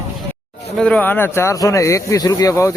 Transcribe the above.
મિત્રો, આના 421 રૂપિયા ભાવ.